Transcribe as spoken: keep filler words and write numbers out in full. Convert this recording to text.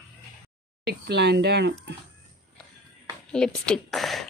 Plant ആണ്. Lipstick.